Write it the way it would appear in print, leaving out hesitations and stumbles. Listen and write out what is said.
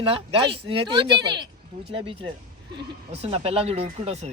Guys, నేనైతే ఏం చెప్పాలి, తూచిలే బీచ్లే వస్తుంది. నా పిల్లని చూడు, ఉరుక్కుంటూ వస్తుంది.